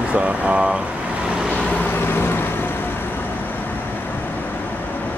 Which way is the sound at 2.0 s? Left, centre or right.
Left.